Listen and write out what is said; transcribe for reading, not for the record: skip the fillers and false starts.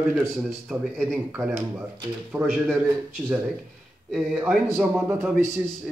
Bilirsiniz tabii Edding kalem var. Projeleri çizerek. Aynı zamanda tabii siz